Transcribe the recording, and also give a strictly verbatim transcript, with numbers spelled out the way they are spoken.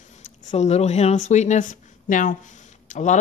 It's a little hint of sweetness. Now, a lot of